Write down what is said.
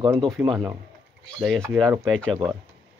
Agora não dou fim mais não. Daí eles viraram pet agora.